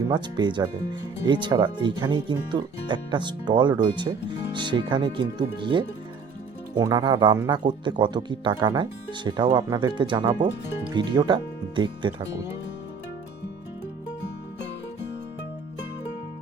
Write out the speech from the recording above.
মাছ পেয়ে যাবেন। এছাড়া এইখানেই কিন্তু একটা স্টল রয়েছে, সেখানে কিন্তু গিয়ে ওনারা রান্না করতে কত কি টাকা নেয় সেটাও আপনাদেরকে জানাবো। ভিডিওটা দেখতে থাকুন।